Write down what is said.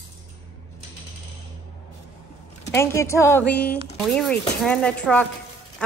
Thank you, Toby. We returned the truck.